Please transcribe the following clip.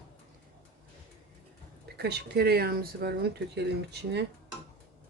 Bir kaşık tereyağımız var, onu dökelim içine.